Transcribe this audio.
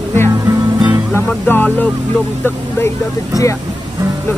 អ្នកឡើងមកដល់លើភ្នំទឹកដីដ៏ត្រជាក់។